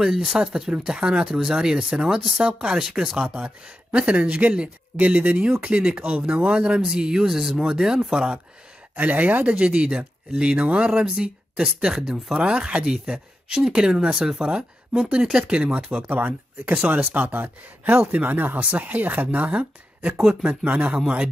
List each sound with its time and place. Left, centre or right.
0.0 s speech: centre
3.2 s speech: right
8.9 s speech: right
15.9 s speech: right
19.5 s speech: right